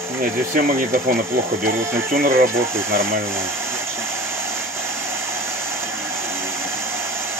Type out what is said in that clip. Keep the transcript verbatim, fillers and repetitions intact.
Нет, здесь все магнитофоны плохо берут, но тюнер работает нормально.